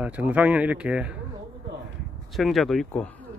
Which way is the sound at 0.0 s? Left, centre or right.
Centre.